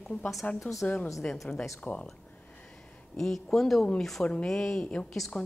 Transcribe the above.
Com o passar dos anos dentro da escola. E quando eu me formei, eu quis